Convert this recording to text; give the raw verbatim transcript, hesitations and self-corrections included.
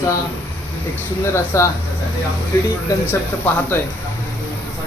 एक सुंदर असा three D concept पाहतोय.